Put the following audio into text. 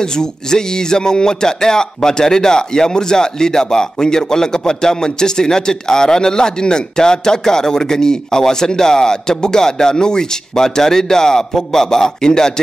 Yanzu zai yi zaman wata ɗaya ba tare da ya murza leda ba. Ƙungiyar ƙwallon ƙafa ta Manchester United a ranar Lahadin nan ta taka rawar gani a wasan da ta buga da Norwich ba tare da Pogba ba, inda ta